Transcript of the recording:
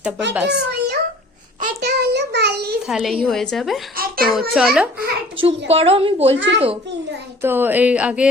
তারপর ব্যাস তাহলেই হয়ে যাবে। তো চলো, চুপ করো, আমি বলছি তো। তো এই আগে।